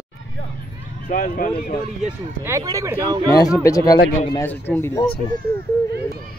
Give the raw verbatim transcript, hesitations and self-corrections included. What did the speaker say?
मैं इसमें पीछे खड़ा क्योंकि मैं इसे चुंडी ला सकता।